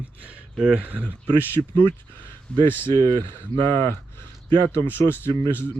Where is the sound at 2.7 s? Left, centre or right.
Left.